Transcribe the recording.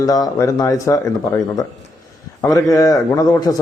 വരുന്ന ആഴ്ച എന്ന് പറയുന്നത്. അവർക്ക് ഗുണദോഷ.